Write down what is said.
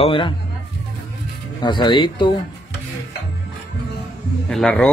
Mira. Asadito. El arroz.